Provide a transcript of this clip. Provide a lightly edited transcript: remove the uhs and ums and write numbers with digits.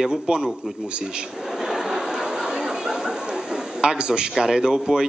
Ponúknuť musíš. Ak so škaredou pôjdeš,